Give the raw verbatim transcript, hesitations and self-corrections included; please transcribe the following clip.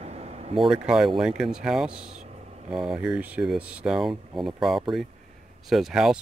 Mordecai Lincoln's house. Uh, here you see this stone on the property. It says house.